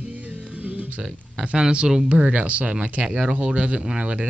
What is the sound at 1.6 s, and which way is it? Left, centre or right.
Speech, right.